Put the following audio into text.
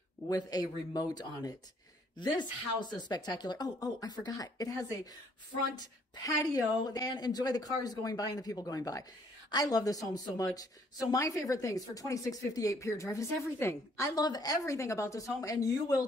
With a remote on it. This house is spectacular. Oh, I forgot. It has a front patio and enjoy the cars going by and the people going by. I love this home so much. So my favorite things for 2658 Pier Drive is everything. I love everything about this home, and you will.